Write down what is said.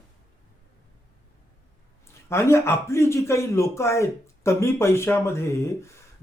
आणि आपली जी काही लोक आहेत, कमी पैशामध्ये.